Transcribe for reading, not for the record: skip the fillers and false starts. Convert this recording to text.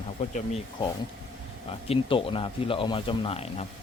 ครับก็จะมีของ กินโตะนะครับที่เราเอามาจำหน่ายนะครับ